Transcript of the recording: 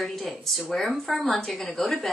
30 days. So wear them for a month. You're going to go to bed.